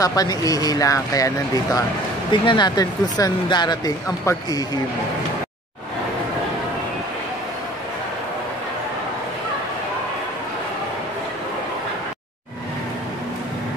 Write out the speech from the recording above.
Usapan ni ihi lang, kaya nandito. Tingnan natin kung saan darating ang pag-ihi mo.